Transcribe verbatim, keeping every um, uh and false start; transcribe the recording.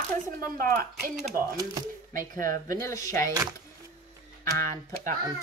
Put a cinnamon bar in the bottom, make a vanilla shake and put that on.